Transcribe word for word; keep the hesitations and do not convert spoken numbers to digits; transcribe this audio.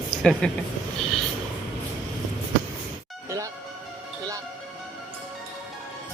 ที่รัก ที่รัก